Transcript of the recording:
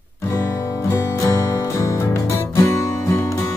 (no speech)